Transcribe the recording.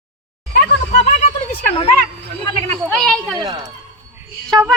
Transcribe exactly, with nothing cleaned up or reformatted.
এখন কপালটা তুলে দিস কেন? দাঁড়া, ভালো লাগে না। ওই এই। সবাই।